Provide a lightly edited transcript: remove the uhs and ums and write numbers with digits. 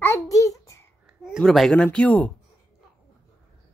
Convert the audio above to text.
तिम्रो भाइको नाम के हो?